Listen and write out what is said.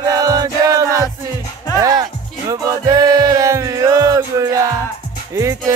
Onde eu nasci, é, meu poder é me orgulhar e ter.